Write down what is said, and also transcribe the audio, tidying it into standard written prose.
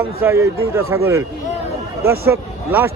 চাই এই দুইটা ছাগলের। দর্শক, লাস্ট।